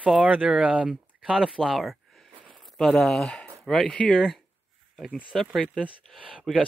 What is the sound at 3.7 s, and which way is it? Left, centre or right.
Speech, centre.